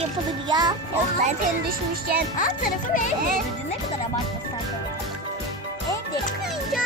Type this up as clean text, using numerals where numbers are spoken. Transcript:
Yapılır ya. Of, ben seni düşmüşken alt tarafı ve evde ne kadar abartmasan da var. Evde.